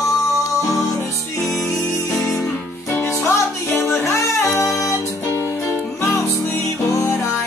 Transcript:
Honesty is hardly ever heard. Mostly what I